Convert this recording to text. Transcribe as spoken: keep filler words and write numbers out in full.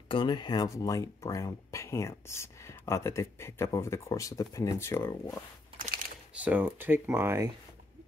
Gonna have light brown pants uh, that they've picked up over the course of the Peninsular War. So take my